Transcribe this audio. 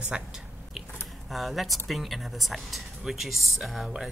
Site. Okay. Let's ping another site, which is what I